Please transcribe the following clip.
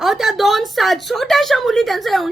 अहो, त्या दोन छोट्याशा मुली त्यांचं येऊन.